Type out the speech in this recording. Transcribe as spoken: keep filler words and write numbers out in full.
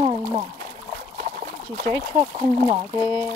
Nhỏ chỉ chế cho không nhỏ thế.